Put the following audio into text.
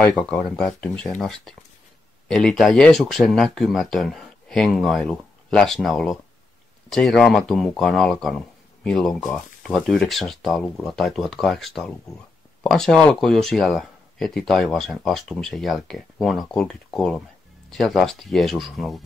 Aikakauden päättymiseen asti. Eli tämä Jeesuksen näkymätön hengailu, läsnäolo, se ei Raamatun mukaan alkanut milloinkaan 1900-luvulla tai 1800-luvulla, vaan se alkoi jo siellä heti taivaaseen astumisen jälkeen vuonna 1933. Sieltä asti Jeesus on ollut.